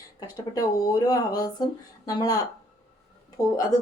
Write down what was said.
കഷ്ടപ്പെട്ട ഓരോ അവേഴ്സും നമ്മൾ അത്.